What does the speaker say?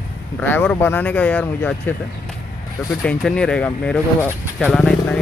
Driver बनाने का यार मुझे अच्छे से, तो फिर टेंशन नहीं रहेगा मेरे को, चलाना इतना नहीं।